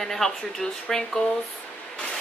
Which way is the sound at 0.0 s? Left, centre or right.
Centre.